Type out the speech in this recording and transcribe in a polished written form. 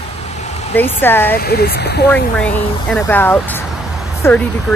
They said it is pouring rain and about 30 degrees.